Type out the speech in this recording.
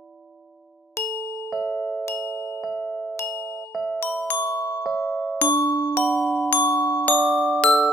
(no speech)